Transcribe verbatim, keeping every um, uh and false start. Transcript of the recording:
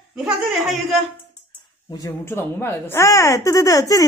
你看这里还有一个，我就我知道我买那个。哎，对对对，这里。